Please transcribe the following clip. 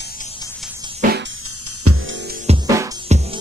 (no speech)